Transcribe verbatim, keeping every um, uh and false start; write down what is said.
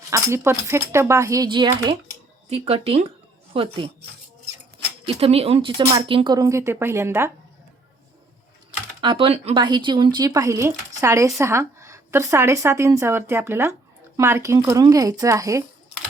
आपली परफेक्ट बाही जी आहे ती कटिंग होते. इथं मी उंचीचं मार्किंग करून घेते पहिल्यांदा. आपण बाहीची उंची पाहिली साडेसहा, तर साडेसात इंचावरती आपल्याला मार्किंग करून घ्यायचं आहे.